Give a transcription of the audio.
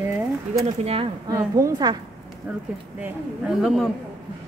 이거는 그냥 네. 봉사. 이렇게. 네. 너무.